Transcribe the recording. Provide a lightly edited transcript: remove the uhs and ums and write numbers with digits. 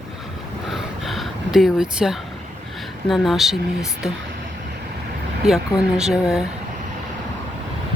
Дивиться на наше місто, як воно живе.